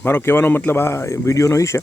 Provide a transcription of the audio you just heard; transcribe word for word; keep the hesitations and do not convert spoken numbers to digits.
મારો કહેવાનો મતલબ આ વિડીયોનો એ છે.